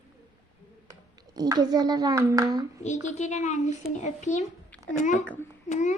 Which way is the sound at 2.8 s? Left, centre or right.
Left.